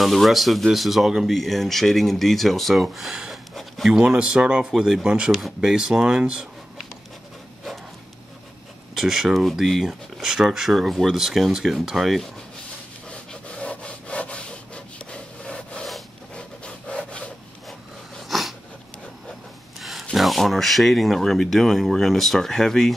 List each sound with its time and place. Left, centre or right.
0.0 s speech: centre
3.9 s speech: centre
4.6 s speech: centre
8.9 s speech: centre
13.1 s rub: centre
15.0 s wood: centre
18.3 s a sound: centre
19.8 s a sound: centre
20.2 s speech: centre